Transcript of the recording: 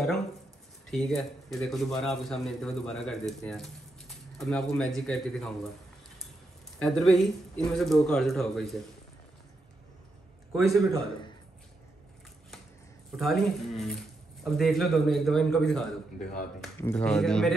कर रहा हूँ, ठीक है। ये देखो दोबारा आपके सामने एक दफ़ा दोबारा कर देते हैं। अब मैं आपको मैजिक करके दिखाऊंगा। हैदर भाई इनमें से दो कार्ड उठाओ, कोई से भी उठा लो। उठा लिए? अब देख लो दोनों एक दफ़ा, इनको भी दिखा दो। दिखा दी। दिखा दी। मेरे।